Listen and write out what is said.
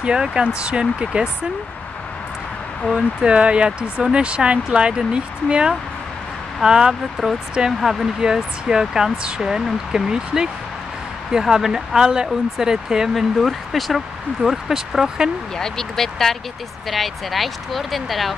Hier ganz schön gegessen und ja, die Sonne scheint leider nicht mehr, aber trotzdem haben wir es hier ganz schön und gemütlich. Wir haben alle unsere Themen durchbesprochen. Ja, Big Bad Target ist bereits erreicht worden, darauf.